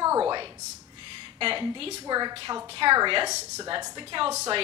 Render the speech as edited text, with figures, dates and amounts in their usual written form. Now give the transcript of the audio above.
Coroids. And these were calcareous, so that's the calcite.